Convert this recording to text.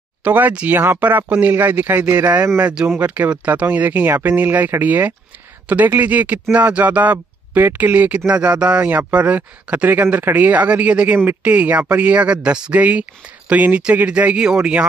तो गाइस यहाँ पर आपको नीलगाय दिखाई दे रहा है, मैं जूम करके बताता हूँ। ये देखिए यहाँ पे नीलगाय खड़ी है। तो देख लीजिए कितना ज़्यादा पेट के लिए कितना ज़्यादा यहाँ पर खतरे के अंदर खड़ी है। अगर ये देखिए मिट्टी यहाँ पर ये अगर धस गई तो ये नीचे गिर जाएगी और यहाँ।